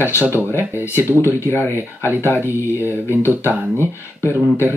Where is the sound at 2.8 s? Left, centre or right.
Left.